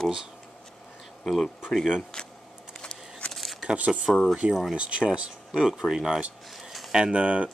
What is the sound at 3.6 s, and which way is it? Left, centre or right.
Speech, right.